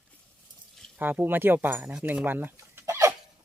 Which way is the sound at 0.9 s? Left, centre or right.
Right.